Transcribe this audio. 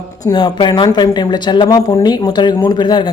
நான் ப்ரைம் டைமில் செல்லமா, பொன்னி, முத்தழகு 3 பேர் தான் இருக்காங்க.